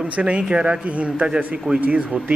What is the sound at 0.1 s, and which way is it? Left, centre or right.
A man's voice, right.